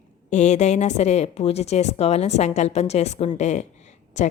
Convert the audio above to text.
ఏదైనా సరే పూజ చేసుకోవాలని సంకల్పం చేసుకుంటే.